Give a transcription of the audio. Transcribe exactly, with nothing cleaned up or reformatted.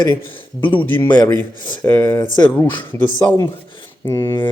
Bloody Mary. Е, Це Rouge de Salm. М,